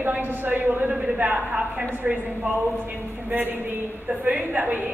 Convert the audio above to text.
Going to show you a little bit about how chemistry is involved in converting the food that we eat.